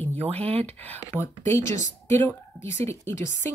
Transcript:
in your head, but they don't, you see the idiosyncrasy.